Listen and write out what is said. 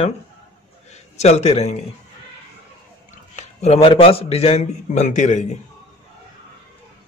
हम चलते रहेंगे और हमारे पास डिजाइन भी बनती रहेगी।